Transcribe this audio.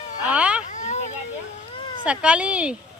आ? सकाळी.